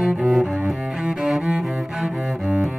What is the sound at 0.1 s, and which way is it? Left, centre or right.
Cello, centre.